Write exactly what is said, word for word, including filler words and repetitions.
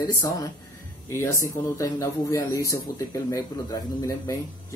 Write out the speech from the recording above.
Edição, né? E assim, quando eu terminar, eu vou ver ali se eu botei pelo Mega, pelo Drive, não me lembro bem.